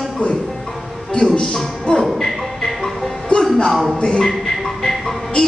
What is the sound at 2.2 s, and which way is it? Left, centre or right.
Music, centre.